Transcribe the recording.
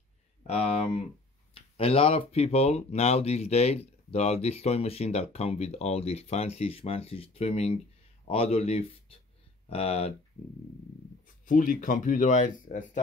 A lot of people now these days, there are these sewing machines that come with all this fancy schmancy trimming, auto lift, fully computerized stuff.